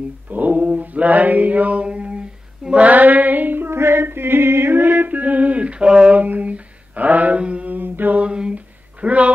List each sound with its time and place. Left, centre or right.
0.3 s mantra: right
2.6 s female singing: right
7.7 s mantra: right
8.2 s a sound: right